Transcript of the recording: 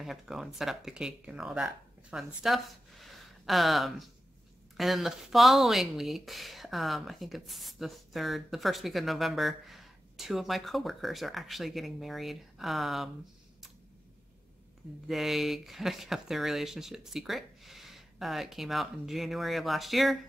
I have to go and set up the cake and all that fun stuff. And then the following week, I think it's the first week of November, two of my coworkers are actually getting married. They kind of kept their relationship secret. It came out in January of last year.